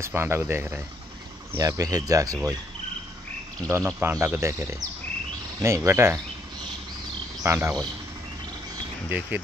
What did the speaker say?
इस पांडा को देख रहे हैं। यहाँ पे है जैक्स बॉय, दोनों पांडा को देख रहे हैं। नहीं बेटा, पांडा बॉय। देखिए।